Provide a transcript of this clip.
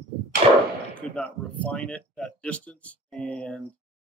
I could not refine it that distance, and